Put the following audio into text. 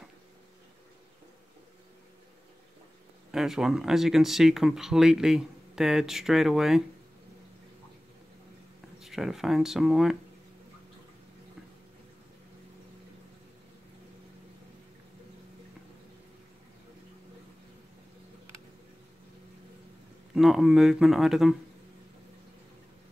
There's one. As you can see, completely dead straight away. Let's try to find some more. Not a movement out of them.